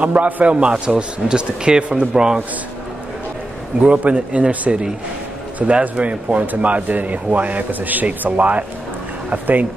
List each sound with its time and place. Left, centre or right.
0.0 s speech: right
0.8 s speech: right
3.8 s speech: right